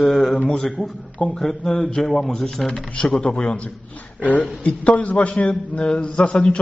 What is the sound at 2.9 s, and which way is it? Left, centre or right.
A man's voice, left.